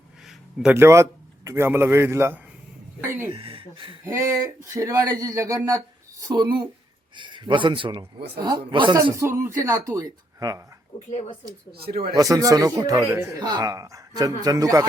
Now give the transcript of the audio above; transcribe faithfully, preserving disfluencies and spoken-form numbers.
धन्यवाद, तुम्ही आम्हाला वेळ दिला. काही नाही. हे शिरवाड्याचे जगन्नाथ सोनू. वसंत सोनू. हा? वसंत सोनूचे नातू आहेत. हा. कुठले वसंत सोनू? वसंत सोनू कोठावदे. हा, चंदू काका.